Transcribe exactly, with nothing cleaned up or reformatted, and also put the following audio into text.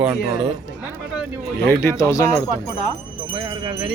అంటున్నాడు. Eighty thousand అడుగుతున్నాడు.